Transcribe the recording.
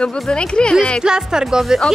Budynek rynek. Tu jest plac targowy. O,